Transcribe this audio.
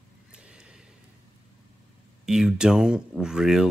You don't really.